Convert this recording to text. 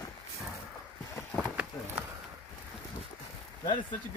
That is such a good.